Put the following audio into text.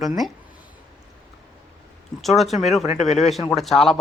ఉంటుంది. చూడొచ్చు మీరు, ఫ్రంట్ ఎలివేషన్ కూడా చాలా.